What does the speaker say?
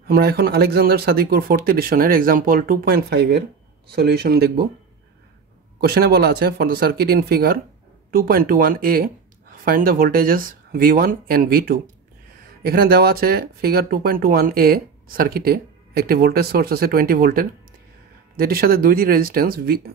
আমরা এখন Alexander Sadiqur fourth এডিশনের example 2.5-এর solution দেখব। কোশ্চেনে বলা আছে, for the circuit in figure 2.21a, find the voltages V1 and V2. এখানে দেওয়া আছে, ফিগার 2.21a সার্কিটে একটি ভোল্টেজ সোর্স আছে 20 ভোল্টের, যেটির সাথে দুইটি রেজিস্ট্যান্স।